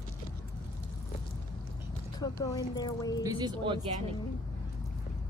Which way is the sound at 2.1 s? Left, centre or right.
Centre.